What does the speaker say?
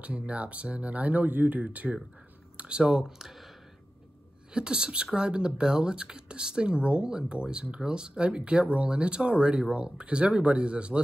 Naps in, and I know you do too. So hit the subscribe and the bell. Let's get this thing rolling, boys and girls. I mean, get rolling. It's already rolling because everybody that's listening.